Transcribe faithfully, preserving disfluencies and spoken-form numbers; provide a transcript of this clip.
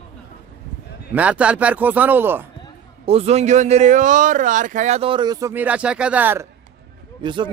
Mert Alper Kozanoğlu uzun gönderiyor arkaya doğru Yusuf Miraç'a kadar. Yusuf.